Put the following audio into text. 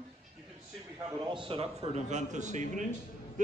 You can see we have it all set up for an event this evening.